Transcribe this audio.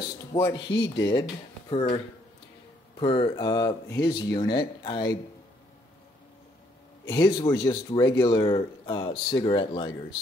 What he did per his unit, his were just regular cigarette lighters.